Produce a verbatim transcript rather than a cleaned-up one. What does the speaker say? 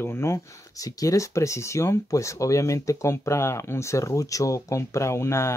¿No? Si quieres precisión, pues obviamente compra un serrucho, compra una.